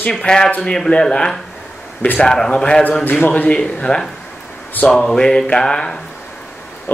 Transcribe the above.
फयाच्वनीबलय् ला बिस्तारं ला फयाच्वने जी मखु जि, हला। सः वय्‌काः,